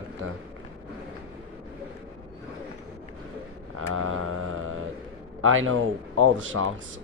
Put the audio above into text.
I know all the songs.